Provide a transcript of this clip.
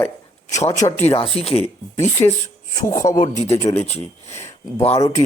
ছটি রাশিকে বিশেষ সুখবর দিতে চলেছি। 12টি।